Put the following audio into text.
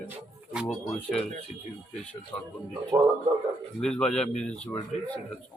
পূর্বপুরুষের স্মৃতির উদ্দেশ্যে তর্পণ দিচ্ছে। ইংলিশ বাজার মিউনিসিপ্যালিটি সেটা।